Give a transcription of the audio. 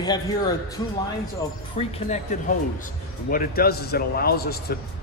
We have here are two lines of pre-connected hose. And what it does is it allows us to